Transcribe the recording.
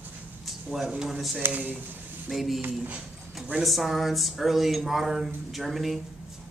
What we want to say, maybe Renaissance, early modern Germany.